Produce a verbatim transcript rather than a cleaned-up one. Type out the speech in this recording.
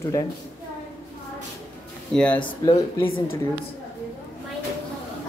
Student. Yes, please introduce. My name is.